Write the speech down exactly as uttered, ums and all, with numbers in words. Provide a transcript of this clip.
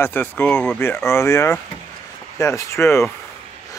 The school will be earlier. Yeah, it's true.